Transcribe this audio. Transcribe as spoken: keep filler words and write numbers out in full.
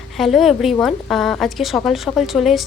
Hello everyone, আজকে সকাল সকাল চলে।